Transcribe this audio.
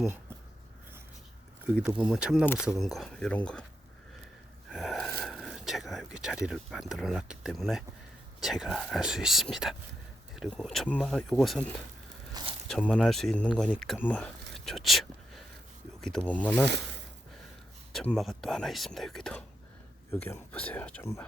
뭐 여기도 보면 참나무 썩은 거 이런 거 제가 여기 자리를 만들어 놨기 때문에 제가 알 수 있습니다. 그리고 천마 요것은 저만 알 수 있는 거니까 뭐 좋죠. 여기도 보면은 천마가 또 하나 있습니다. 여기도 여기 한번 보세요. 천마.